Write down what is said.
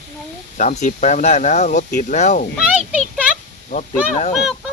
30ไปไม่ได้แล้ว รถติดแล้ว ไม่ติดครับ รถติดแล้ว ก็